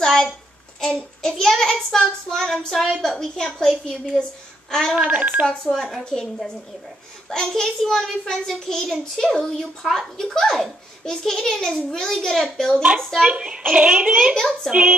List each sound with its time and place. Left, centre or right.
0.0 s a sound: centre
0.7 s child singing: centre
1.3 s a child's voice: centre
4.9 s a child's voice: right
6.0 s a child's voice: centre
13.3 s a child's voice: right
14.3 s a child's voice: centre
14.7 s a child's voice: centre